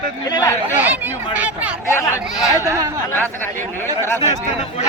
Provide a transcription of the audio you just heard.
ನೀವು ಮಾಡಿರ್ತಾರೆ.